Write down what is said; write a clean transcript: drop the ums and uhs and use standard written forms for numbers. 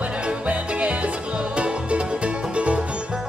Winter wind begins to blow.